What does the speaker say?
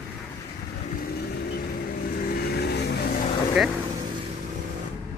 Oke.